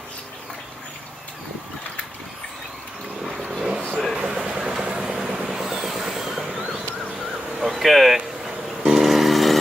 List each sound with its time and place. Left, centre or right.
3.5 s vehicle: centre
5.5 s train: centre
7.6 s a sound: centre
8.9 s vehicle: centre